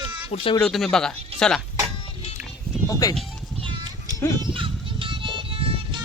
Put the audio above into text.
पुढचा व्हिडिओ तुम्ही बघा. चला, ओके.